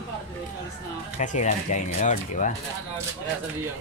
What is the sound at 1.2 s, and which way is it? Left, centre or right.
Speech, left.